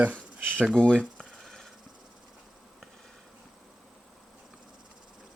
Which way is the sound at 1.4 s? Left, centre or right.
Centre.